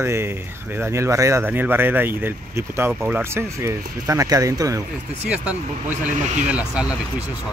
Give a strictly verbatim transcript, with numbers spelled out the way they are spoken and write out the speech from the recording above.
De, de Daniel Barreda, Daniel Barreda y del diputado Paul Arce, están acá adentro. En el... Este, sí, están, voy saliendo aquí de la sala de juicios.